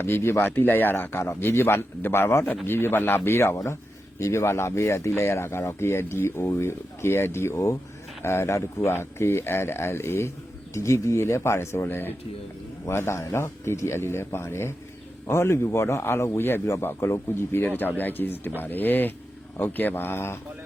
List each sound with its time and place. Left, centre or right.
0.0 s speech: left